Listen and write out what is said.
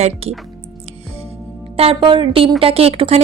আর কি। তারপর ডিমটাকে একটুখানি।